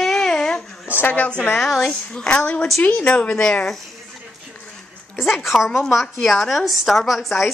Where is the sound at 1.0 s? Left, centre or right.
Left.